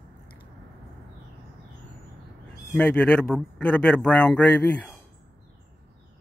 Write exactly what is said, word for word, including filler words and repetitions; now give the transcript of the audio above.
Maybe a little, little bit of brown gravy.